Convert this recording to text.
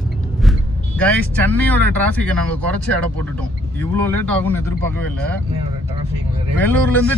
Guys, சென்னையோட டிராஃபிக்கை நாங்கள் குறைச்சி எடை போட்டுட்டோம். இவ்வளோ லேட் ஆகும்னு எதிர்பார்க்கவே இல்லை. வேலூர்லேருந்து.